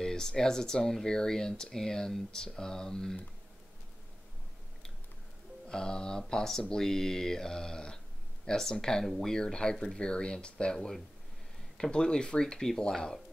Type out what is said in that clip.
As its own variant and possibly as some kind of weird hybrid variant that would completely freak people out.